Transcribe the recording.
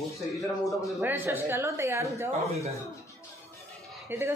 इतना मोटा पनीर ब्रश व्रश कर लो, तैयार हो जाओ। कहाँ मिलता है? ये देखो।